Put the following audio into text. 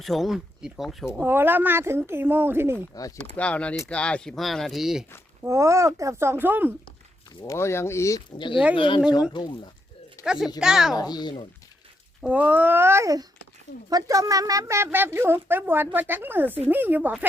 สงฆ์กิจของสงฆ์ โอ้แล้วมาถึงกี่โมงที่นี่ 19 นาฬิกา 15 นาที โอ้เกือบ2 ทุ่ม โอ้ยังอีก เหลืออีกหนึ่ง 2 ทุ่มนะ ก็19 45 นาทีนู่น โอ้ยพอจมมาแมบแมบแมบอยู่ไปบวชบ่จักมือสิมีอยู่บ่แฟ